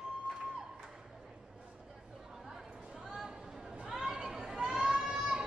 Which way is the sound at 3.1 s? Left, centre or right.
Centre.